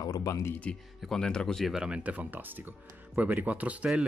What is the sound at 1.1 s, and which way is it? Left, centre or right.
Speech, centre.